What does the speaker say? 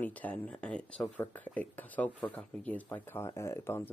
2010, and it sold for a couple of years by Barnes.